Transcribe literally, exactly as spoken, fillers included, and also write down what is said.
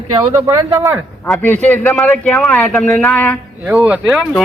કેવું તો પડે ને તમારે. આ પીસે એટલે મારે કેવા આયા, તમને ના આયા? એવું હતું એમ.